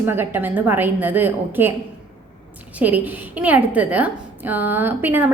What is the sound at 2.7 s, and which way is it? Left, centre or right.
A woman's voice, centre.